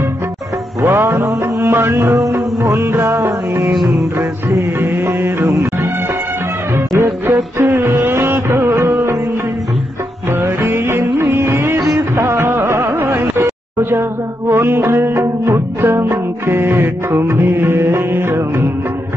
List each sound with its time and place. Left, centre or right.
0.8 s music: right
4.7 s music: right
6.9 s music: right
10.3 s music of bollywood: right
12.2 s music: right
13.7 s a sound: right
14.5 s music: right